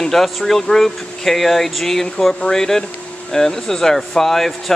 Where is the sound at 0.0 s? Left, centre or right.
Centre.